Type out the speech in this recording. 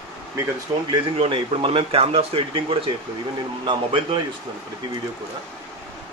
మీకు అది స్టోన్ గ్లేజింగ్లోనే. ఇప్పుడు మనం ఏం కెమెరాస్తో ఎడిటింగ్ కూడా చేయట్లేదు, ఈవెన్ నేను నా మొబైల్తోనే చూస్తున్నాను ప్రతి వీడియో కూడా.